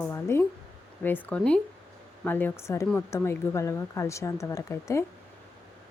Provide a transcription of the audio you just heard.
వేసుకొని మళ్ళీ ఒకసారి మొత్తం ఎగ్గు కలగా కలిసేంత వరకు అయితే.